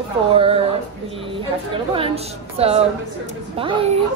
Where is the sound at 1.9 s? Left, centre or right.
Centre.